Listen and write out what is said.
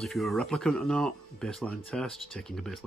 If you're a replicant or not, baseline test, taking a baseline.